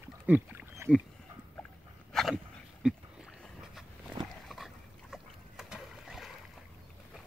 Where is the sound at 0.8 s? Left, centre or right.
Right.